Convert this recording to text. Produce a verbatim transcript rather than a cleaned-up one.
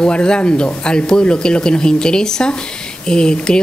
Guardando al pueblo, que es lo que nos interesa, eh, creo.